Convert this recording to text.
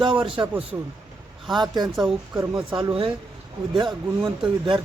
वर्षापासून हा त्यांचा उपक्रम चालू आहे. गुणवंत विद्यार्थी.